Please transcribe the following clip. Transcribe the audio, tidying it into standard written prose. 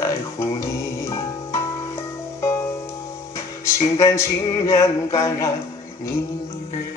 在乎你，心甘情愿感染你的。